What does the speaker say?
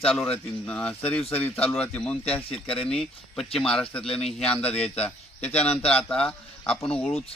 चालू राहतील, सरीव सरीव चालू राहतील, म्हणून त्या शेतकऱ्यांनी पश्चिम महाराष्ट्रातल्यानी हे अंदाज घ्यायचा. त्याच्यानंतर आता आपण वळू.